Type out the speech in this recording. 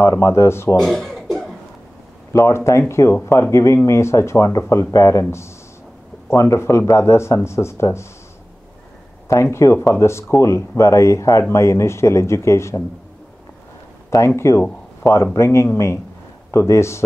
Our mother's womb. Lord, thank you for giving me such wonderful parents, wonderful brothers and sisters. Thank you for the school where I had my initial education. Thank you for bringing me to this.